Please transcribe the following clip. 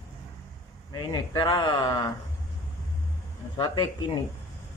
මේ ඉන්නේ එක්තරා සතෙක් ඉන්නේ.